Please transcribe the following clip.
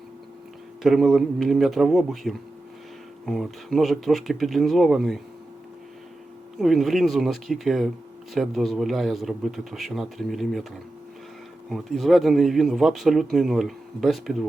3 мм в обухі. От. Ножик трошки підлінзований. Ну, він в лінзу, наскільки це дозволяє зробити товщина 3 мм. От. І зведений він в абсолютний ноль, без підводу.